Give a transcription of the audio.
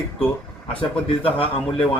टिकतो. अशा पद्धतीचा हा अमूल्य.